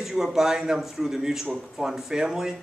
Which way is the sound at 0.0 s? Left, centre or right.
Centre.